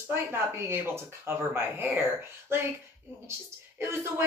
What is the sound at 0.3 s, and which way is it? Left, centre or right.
Speech, right.